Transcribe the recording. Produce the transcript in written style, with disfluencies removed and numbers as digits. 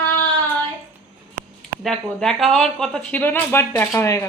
দেখো, দেখা হওয়ার কথা ছিল না, বাট দেখা হয়ে গেল।